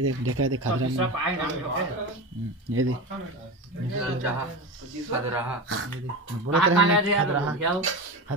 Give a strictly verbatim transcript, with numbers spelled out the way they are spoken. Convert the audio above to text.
देखा दे खदरा में ये दे खदरा बोलत रहे खदरा।